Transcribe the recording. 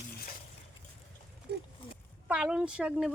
পালং শাক নেব।